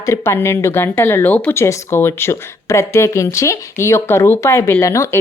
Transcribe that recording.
12 గంటల లోపు చేసుకోవచ్చు. ప్రత్యేకించి ఈ యొక్క రూపాయి బిళ్ళను.